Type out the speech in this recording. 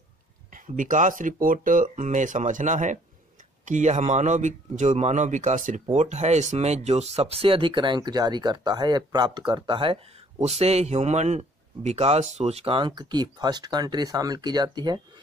विकास report में समझना है कि यह मानव विकास रिपोर्ट है, इसमें जो सबसे अधिक रैंक जारी करता है या प्राप्त करता है उसे ह्यूमन विकास सूचकांक की फर्स्ट कंट्री शामिल की जाती है।